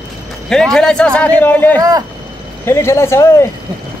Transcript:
ठेली ठेलाइ छ साथीहरू, अहिले ठेली ठेलाइ छ है।